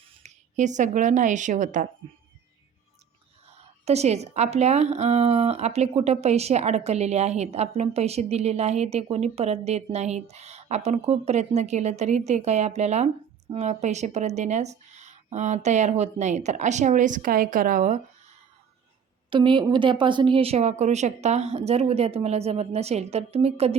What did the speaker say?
हे सगळं नाहीसे होतात. तसेच आपले कुठं पैसे अडकलेले आहेत, आपण पैसे दिलेले आहे ते कोणी परत देत नाहीत, आपण खूप प्रयत्न केलं तरी ते काही आपल्याला पैसे परत देण्यास तयार होत नाही. तर अशा वेळेस काय करावं? तुम्ही उद्यापासून ही सेवा करू शकता. जर उद्या तुम्हाला जमत नसेल तर तुम्ही कधी.